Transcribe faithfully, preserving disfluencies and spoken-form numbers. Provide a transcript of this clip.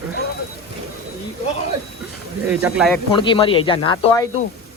એ ચકલા, એક ફૂણકી મારી જા, ના તો આય તું.